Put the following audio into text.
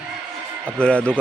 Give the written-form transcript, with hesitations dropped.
আপনারা দোকান।